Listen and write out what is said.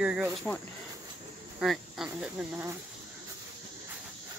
Here we go at this point. Alright, I'm heading in the house.